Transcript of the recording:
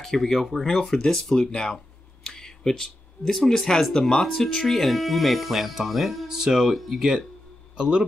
Here we go. We're gonna go for this flute now, which this one just has the matsu tree and an ume plant on it. So you get a little